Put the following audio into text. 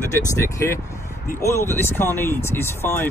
The dipstick here. The oil that this car needs is 5.